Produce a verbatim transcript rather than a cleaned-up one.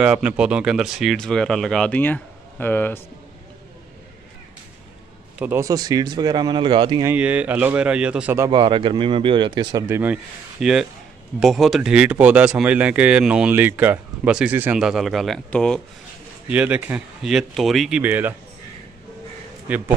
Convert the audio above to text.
अपने पौधों के अंदर सीड्स वगैरह लगा दी हैं। तो दोस्तों सीड्स वगैरह मैंने लगा दी हैं। ये एलोवेरा ये तो सदाबहार है, गर्मी में भी हो जाती है, सर्दी में। ये बहुत ढीठ पौधा है, समझ लें कि ये नॉन लीग का है, बस इसी से अंदाज़ा लगा लें। तो ये देखें, ये तोरी की बेल है, ये।